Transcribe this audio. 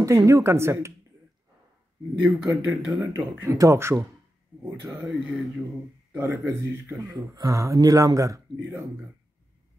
New concept. New content था ना talk show. Talk show. वो था ये जो तारिक अजीज का शो। हाँ, नीलाम घर। नीलाम घर।